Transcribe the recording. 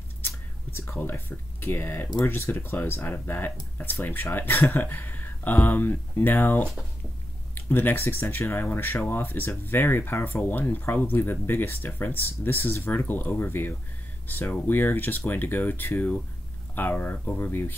What's it called? I forget. We're just going to close out of that. That's Flameshot. Now, the next extension I want to show off is a very powerful one and probably the biggest difference. This is vertical overview. So we are just going to go to our overview.